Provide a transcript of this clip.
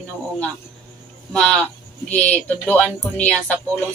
Ginoo nga gitudloan ko niya sa pulong.